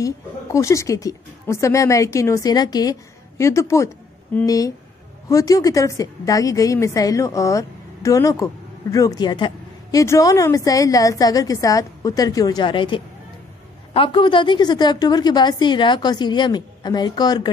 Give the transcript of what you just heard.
कोशिश की थी। उस समय अमेरिकी नौसेना के युद्धपोत ने हूतियों की तरफ से दागी गई मिसाइलों और ड्रोनों को रोक दिया था। ये ड्रोन और मिसाइल लाल सागर के साथ उत्तर की ओर जा रहे थे। आपको बता दें कि 17 अक्टूबर के बाद से इराक और सीरिया में अमेरिका और